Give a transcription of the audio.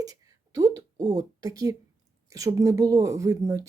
Тут от такі, щоб не було видно.